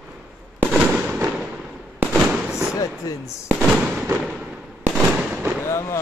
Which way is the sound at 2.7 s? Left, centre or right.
Left.